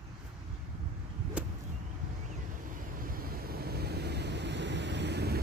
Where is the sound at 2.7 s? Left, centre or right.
Right.